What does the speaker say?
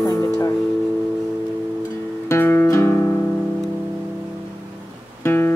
Playing guitar.